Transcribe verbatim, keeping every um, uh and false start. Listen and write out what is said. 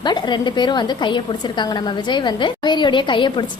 But ரெண்டு பேரும் வந்து கையை பிடிச்சிருக்காங்க. நம்ம விஜய் வந்து காவேரியோடைய கையை பிடிச்சிட்டு.